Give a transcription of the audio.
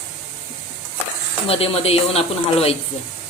मध्ये मध्ये येऊन आपण हलवायचं.